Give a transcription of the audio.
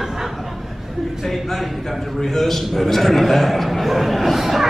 You paid money to come to a rehearsal room. It's pretty bad.